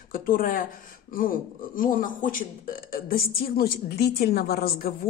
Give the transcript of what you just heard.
Которая, ну, она хочет достигнуть длительного разговора.